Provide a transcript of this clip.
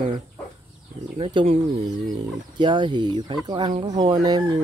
Nói chung chơi thì phải có ăn có thua anh em, nhưng.